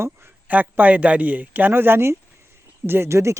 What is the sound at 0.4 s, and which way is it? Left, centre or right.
Speech, right.